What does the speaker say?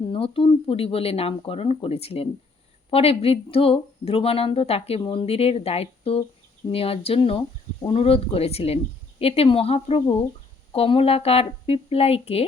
নতুন পুরী বলে নামকরণ করেছিলেন। পরে বৃদ্ধ ধ্রুবানন্দ তাকে মন্দিরের দায়িত্ব নেওয়ার জন্য অনুরোধ করেছিলেন। এতে মহাপ্রভু কমলাকার পিপলাইকে।